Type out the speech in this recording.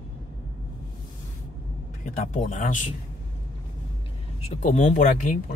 Qué taponazo. Eso es común por aquí, por